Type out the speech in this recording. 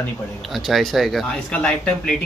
नहीं पड़ेगा। अच्छा, ऐसा है क्या? हाँ, इसका life time plating.